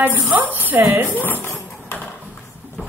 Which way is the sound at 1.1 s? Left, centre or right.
Left.